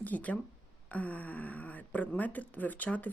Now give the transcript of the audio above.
Дітям предмети вивчати.